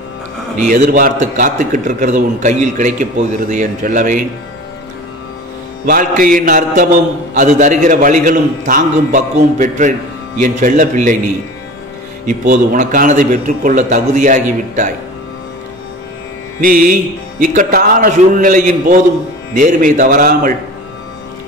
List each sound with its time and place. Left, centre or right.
0.7 s a man's voice: right
5.9 s a man's voice: right
12.3 s a man's voice: right
16.6 s a man's voice: right